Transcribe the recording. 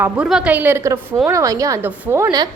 அபூர்வா கையில் இருக்கிற ஃபோனை வாங்கி அந்த ஃபோனை